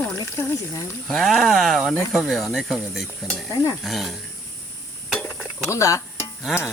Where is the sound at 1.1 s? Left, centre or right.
Centre.